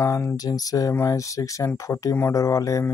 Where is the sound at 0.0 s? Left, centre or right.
Left.